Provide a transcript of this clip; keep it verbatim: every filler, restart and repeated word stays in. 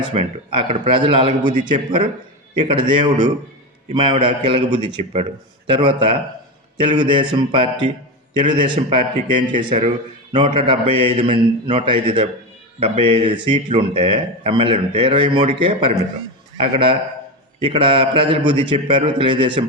Punishment. అక్కడ ప్రజలు అలగ బుద్ధి చెప్పారు, ఇక్కడ దేవుడు మావిడ కిలగ బుద్ధి చెప్పాడు. తర్వాత తెలుగుదేశం పార్టీ తెలుగుదేశం పార్టీకి ఏం చేశారు? నూట డెబ్బై ఐదు మంది నూట ఐదు డెబ్బై ఐదు సీట్లు ఉంటే, ఎమ్మెల్యేలు ఉంటే ఇరవై మూడుకే పరిమితం. అక్కడ ఇక్కడ ప్రజలు బుద్ధి చెప్పారు తెలుగుదేశం.